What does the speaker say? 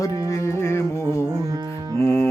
রে মন।